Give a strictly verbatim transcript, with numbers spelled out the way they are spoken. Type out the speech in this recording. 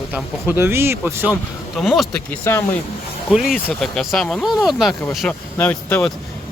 Там по ходовій, по всьому, то мост такий самий, куліса така сама, ну, воно однакове, що навіть те от.